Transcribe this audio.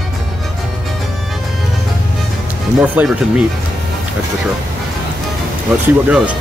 More flavor to the meat, that's for sure. Let's see what goes.